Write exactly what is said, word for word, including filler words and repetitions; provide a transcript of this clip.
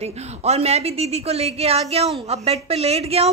और मैं भी दीदी को लेके आ गया हूँ, अब बेड पे लेट गया हूँ।